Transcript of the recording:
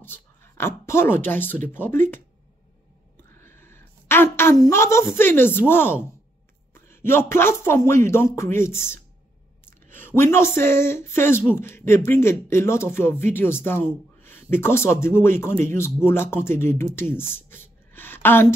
Apologize to the public. And another thing as well, your platform where you don't create. We know say Facebook, they bring a lot of your videos down because of the way where you can use Gbola content, they do things. And